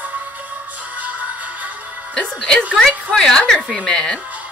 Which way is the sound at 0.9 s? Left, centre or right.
Right.